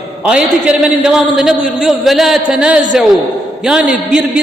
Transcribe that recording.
Ayet-i kerimenin devamında ne buyuruluyor? Ve la tenaze'u. Yani